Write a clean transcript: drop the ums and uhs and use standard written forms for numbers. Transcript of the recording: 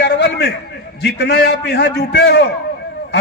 अरवल में जितना आप यहाँ जुटे हो।